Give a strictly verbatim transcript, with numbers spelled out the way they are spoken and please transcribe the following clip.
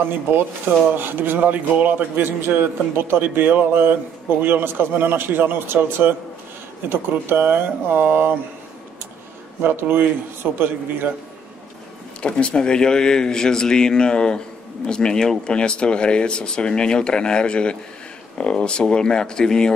Bod, kdyby jsme dali góla, tak věřím, že ten bod tady byl, ale bohužel dneska jsme nenašli žádného střelce. Je to kruté a gratuluji soupeři k výhře. Tak my jsme věděli, že Zlín změnil úplně styl hry, co se vyměnil trenér, že jsou velmi aktivní.